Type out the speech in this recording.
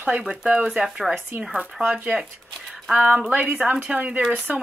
Play with those after I seen her project. Ladies, I'm telling you, there is so